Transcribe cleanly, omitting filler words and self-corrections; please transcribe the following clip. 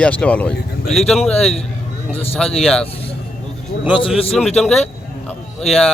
আসলে ভালো হয়। লিটন, নজরুল ইসলাম লিটনকে।